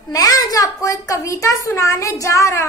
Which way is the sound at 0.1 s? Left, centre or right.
Left.